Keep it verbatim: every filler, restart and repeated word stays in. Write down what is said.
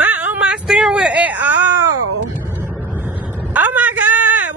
Not on my steering wheel at all. Oh my God.